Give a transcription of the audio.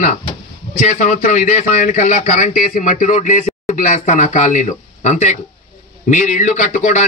వచ్చే సంవత్సరం ఇదే సమయానికల్లా కరెంట్ వేసి మట్టి రోడ్లు వేసి వేస్తాను ఆ కాలనీలో. అంతే, మీరు ఇల్లు కట్టుకోవడానికి.